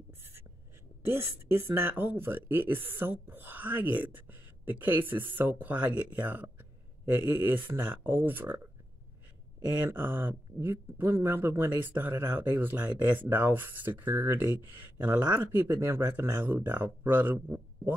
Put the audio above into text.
This is not over. It is so quiet. The case is so quiet, y'all. It is not over. And you remember when they started out, they was like, that's Dolph security. And a lot of people didn't recognize who Dolph brother was.